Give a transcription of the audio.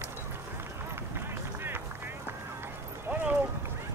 1-0.